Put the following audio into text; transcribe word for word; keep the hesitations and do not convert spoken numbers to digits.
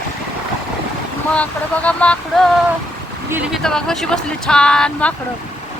माकडं बघा, माकडं गेली. इथं बघा कशी बसली छान माकडं.